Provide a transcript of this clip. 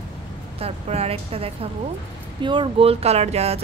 তারপর আরেকটা দেখাবো, pure gold colour যারা।